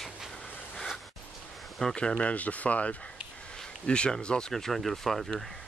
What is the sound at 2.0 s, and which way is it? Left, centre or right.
Speech, left.